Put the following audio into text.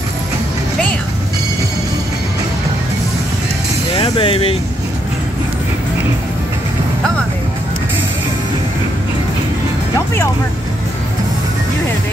Bam! Yeah, baby. Come on, baby. Don't be over. You hit it, baby.